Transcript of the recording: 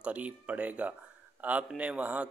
करीब पड़ेगा। आपने वहाँ।